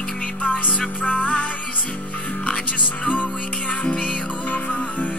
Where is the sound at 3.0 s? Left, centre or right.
Left.